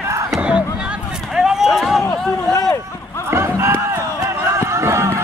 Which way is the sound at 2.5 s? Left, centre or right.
Left.